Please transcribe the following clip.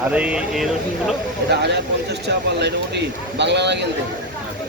আর এই রসুনগুলো? এটা 1050 টাকা পাল্লা, এটা ওটি বাংলা না কিন্তু।